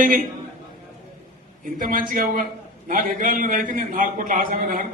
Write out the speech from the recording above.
ఎంత మంచిగా 4 ఎకరాల రైతు నేను 4 కోట్ల ఆసామి.